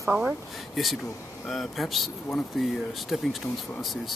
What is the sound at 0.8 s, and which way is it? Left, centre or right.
Speech, centre.